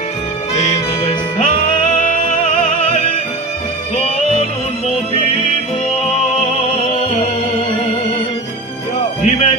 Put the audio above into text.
Queriendo besar con un motivo. Dime.